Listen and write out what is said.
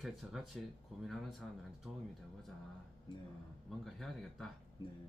저같이 고민하는 사람들한테 도움이 되고자 네. 뭔가 해야 되겠다. 네.